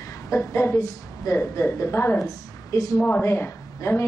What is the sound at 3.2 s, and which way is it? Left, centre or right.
Speech, left.